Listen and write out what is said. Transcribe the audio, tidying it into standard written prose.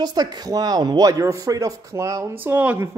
Just a clown. What, you're afraid of clowns? Oh,